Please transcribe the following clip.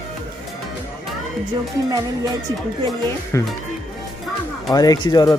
जो कि मैंने लिया है चीकू के लिए। और एक चीज़ और।